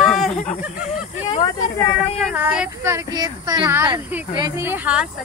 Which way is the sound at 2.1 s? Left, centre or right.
Centre.